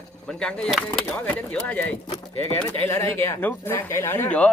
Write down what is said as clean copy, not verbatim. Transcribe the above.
Mình căng cái vỏ ra chính giữa hả gì? Kìa kìa nó chạy lại đây kìa. Nước đang chạy lại đó. Giữa.